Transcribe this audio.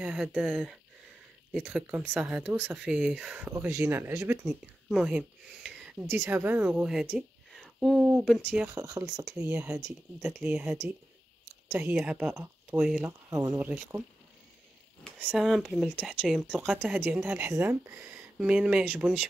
هاد les trucs comme ça هادو، ça fait original، عجبتني. المهم ديتها 20 اورو هادي، وبنتي خلصت ليا هادي، دات ليا هادي حتى هي عباءه طويلة، ها هو نوري لكم، simple من التحت جاية مطلوقه، حتى هادي عندها الحزام، mais ما يعجبونيش.